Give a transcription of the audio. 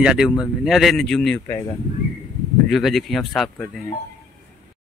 ज़्यादा उम्र में नहीं, अरे नहीं, जूम नहीं हो पाएगा। जो देखिए आप साफ कर रहे हैं।